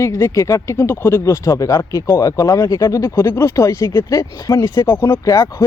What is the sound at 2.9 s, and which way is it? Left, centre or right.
Speech, left.